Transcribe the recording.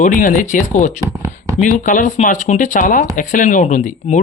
Loading అనేది చేసుకోవచ్చు. మీకు కలర్స్ మార్చుకుంటే చాలా ఎక్సలెంట్గా ఉంటుంది. మూడు.